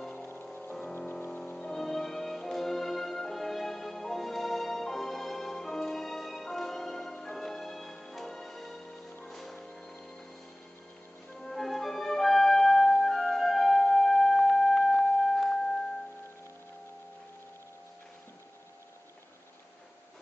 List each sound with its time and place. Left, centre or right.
1.3 s music: left
1.7 s music: centre
11.4 s music: centre